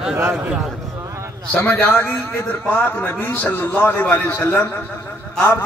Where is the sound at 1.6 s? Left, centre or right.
Left.